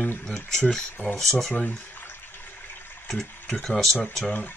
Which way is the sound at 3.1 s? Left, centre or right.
Centre.